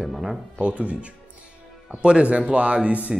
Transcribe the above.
Tema, né? Para outro vídeo. Por exemplo, a Alice.